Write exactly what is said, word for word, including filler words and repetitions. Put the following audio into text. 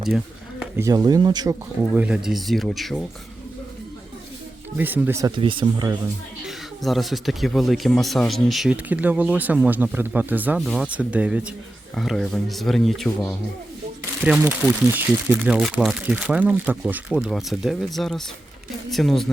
Ялиночок у вигляді зірочок вісімдесят вісім гривень. Зараз ось такі великі масажні щітки для волосся можна придбати за двадцять дев'ять гривень. Зверніть увагу. Прямокутні щітки для укладки феном також по двадцять дев'ять зараз. Ціну.